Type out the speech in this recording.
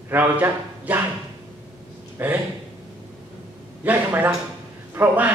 เราจะย้าย เอ๊ะ ย้ายทำไมล่ะ เพราะว่า